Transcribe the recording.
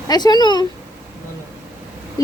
এই শোনু।